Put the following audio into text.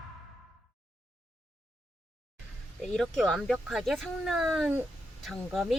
네, 이렇게 완벽하게 성능 점검이